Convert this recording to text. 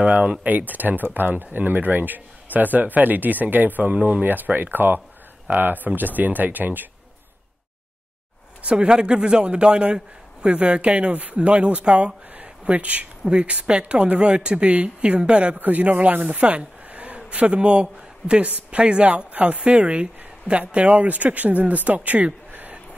Around 8 to 10 foot-pound in the mid-range. So that's a fairly decent gain from a normally aspirated car from just the intake change. So we've had a good result on the dyno with a gain of 9 horsepower, which we expect on the road to be even better because you're not relying on the fan. Furthermore, this plays out our theory that there are restrictions in the stock tube.